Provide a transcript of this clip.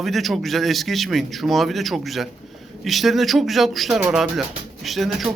De çok güzel. Es geçmeyin. Şu mavi de çok güzel. İçlerinde çok güzel kuşlar var abiler. İçlerinde çok